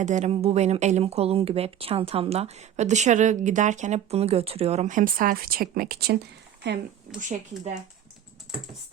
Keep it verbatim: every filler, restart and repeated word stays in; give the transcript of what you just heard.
Ederim. Bu benim elim kolum gibi hep çantamda. Ve dışarı giderken hep bunu götürüyorum. Hem selfie çekmek için hem bu şekilde.